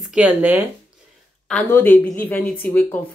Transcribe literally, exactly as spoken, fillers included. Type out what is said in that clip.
Girl, eh, I no dey believe anything wey come.